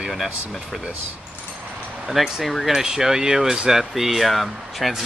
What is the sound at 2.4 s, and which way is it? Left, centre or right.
Speech, centre.